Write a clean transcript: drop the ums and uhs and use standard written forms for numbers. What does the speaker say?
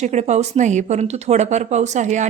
इकडे पाऊस नाही, परंतु थोडाफार पाऊस आहे.